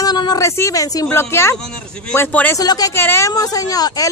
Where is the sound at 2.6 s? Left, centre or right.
Left.